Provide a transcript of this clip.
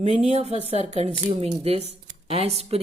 Many of us are consuming this aspirin.